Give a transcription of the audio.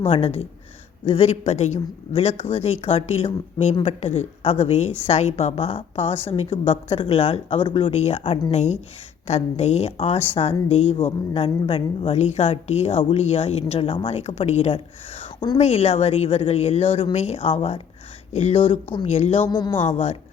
ஆனது. விவரிப்பதையும் விளக்குவதைக் காட்டிலும் மேம்பட்டது. ஆகவே சாய்பாபா பாசமிகு பக்தர்களால் அவர்களுடைய அன்னை, தந்தை, ஆசான், தெய்வம், நண்பன், வழிகாட்டி, அவுலியா என்றெல்லாம் அழைக்கப்படுகிறார். உண்மையில் அவர் இவர்கள் எல்லோருமே ஆவார். எல்லோருக்கும் எல்லாமும் ஆவார்.